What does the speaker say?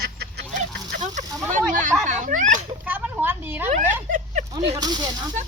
เอามาห้อยในปาก ขามันหอนดีนะมื้อนี้ เอานี่ขนมเส้นเอา